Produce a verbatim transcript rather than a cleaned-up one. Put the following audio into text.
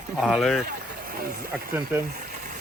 Ale z akcentem.